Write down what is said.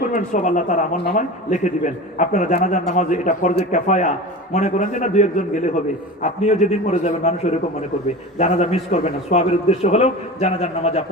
পরিমাণ সব আল্লাহ তার আমল নামায় লিখে দিবেন। আপনারা জানাজার নামাজে এটা ফরজে কেফায়া মনে করেন যে না দুই একজন গেলে হবে, আপনিও যেদিন মরে যাবেন মানুষ এরকম মনে করবে। জানাজা মিস করবেন না, সওয়াবের উদ্দেশ্য হলেও জানাজার নামাজে।